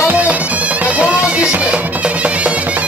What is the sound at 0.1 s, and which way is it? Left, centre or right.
Music, centre.